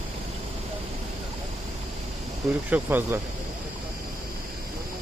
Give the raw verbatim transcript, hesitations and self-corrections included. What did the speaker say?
Kuyruk çok fazla.